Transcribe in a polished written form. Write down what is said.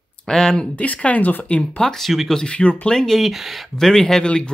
And this kind of impacts you because if you're playing a very heavily